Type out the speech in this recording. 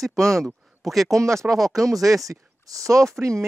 Participando, porque como nós provocamos esse sofrimento.